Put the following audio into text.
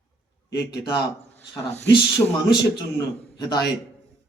এই কেতাব সারা বিশ্ব মানুষের জন্য হেদায়েত।